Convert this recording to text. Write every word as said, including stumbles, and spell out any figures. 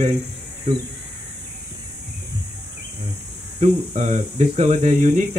To uh, to uh, discover their unique.